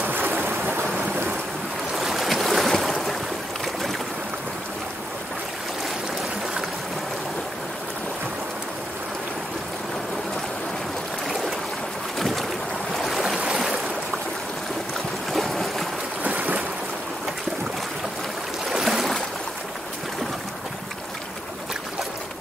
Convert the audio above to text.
(no speech)